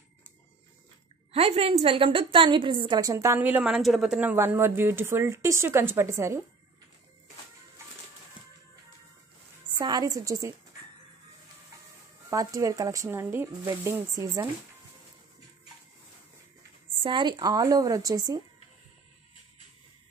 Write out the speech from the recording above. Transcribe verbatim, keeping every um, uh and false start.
Hi friends, welcome to Tanvi Princess Collection. తాన్వీలో మనం చూడబోతున్నాం one more beautiful tissue కంచిపట్టు శారీ. శారీస్ వచ్చేసి party wear collection అండి, wedding season. Sari all over వచ్చేసి.